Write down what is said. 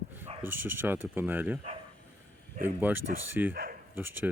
Розчищати панелі. Як бачите, всі розчищені.